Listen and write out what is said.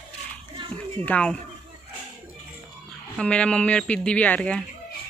गांव। और मेरा मम्मी और पिद्दी भी आ रहे हैं।